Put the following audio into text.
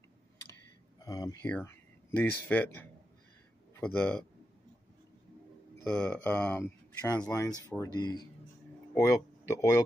Here, these fit for the trans lines for the oil.